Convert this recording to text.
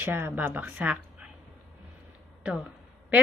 Siya babaksak. Ito.